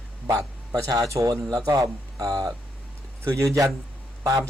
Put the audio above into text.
บัตรประชาชนแล้วก็ คือยืนยันตาม